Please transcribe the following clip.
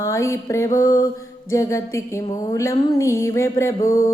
సాయి ప్రభో, జగతికి మూలం నీవే ప్రభో.